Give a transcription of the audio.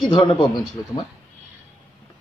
কি ধরনের প্রবলেম ছিল তোমার?